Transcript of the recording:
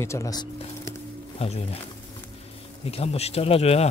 잘랐습니다. 아주 그냥 이렇게 한 번씩 잘라줘야.